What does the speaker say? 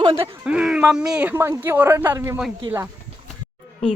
म्हणते, "mummy monkey" ओरडणार मी मंकीला.